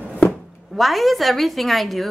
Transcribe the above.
Why is everything I do